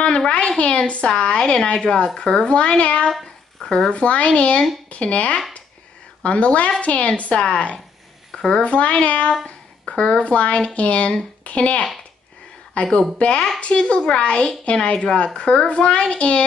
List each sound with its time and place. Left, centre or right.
0.3 s speech: left
1.1 s a child's voice: centre
3.6 s speech: centre
3.9 s a child's voice: left
13.2 s a child's voice: left